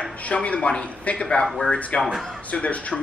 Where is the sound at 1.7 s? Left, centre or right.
Left.